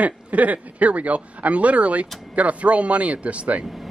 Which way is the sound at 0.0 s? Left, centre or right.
Right.